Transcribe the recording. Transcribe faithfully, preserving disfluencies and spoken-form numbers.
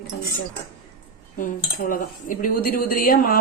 ம் அவ்வளோதான். இப்படி உதிரி உதிரியாக மாவு.